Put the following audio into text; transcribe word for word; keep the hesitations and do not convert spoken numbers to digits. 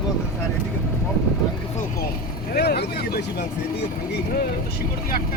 Sir, এদিকে সব ভাঙছেও কম, এদিকে বেশি ভাঙছে, এদিকে ভাঙি। শিকড় দিয়ে।